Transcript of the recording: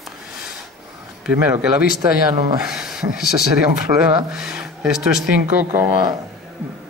Primero, que la vista ya no... Ese sería un problema. Esto es 5,